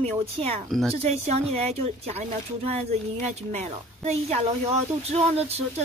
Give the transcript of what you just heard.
没有钱，这才想起来，就家里面祖传的银元去卖了。这一家老小都指望着吃这。